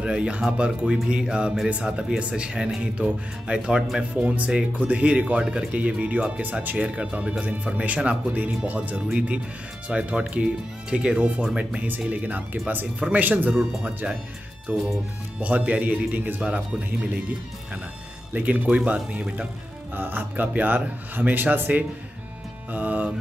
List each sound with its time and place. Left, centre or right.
0.0 s speech: right
4.1 s speech: right
5.4 s speech: centre
5.7 s speech: right
13.6 s speech: right
14.7 s speech: right
20.0 s speech: right